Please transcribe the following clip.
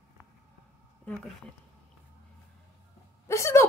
Not gonna fit. This is the